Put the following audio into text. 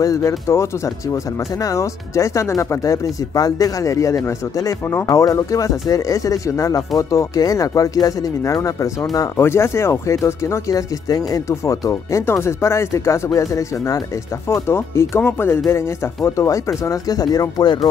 Puedes ver todos tus archivos almacenados. Ya estando en la pantalla principal de galería de nuestro teléfono, ahora lo que vas a hacer es seleccionar la foto en la cual quieras eliminar una persona o ya sea objetos que no quieras que estén en tu foto. Entonces para este caso voy a seleccionar esta foto y como puedes ver en esta foto hay personas que salieron por error.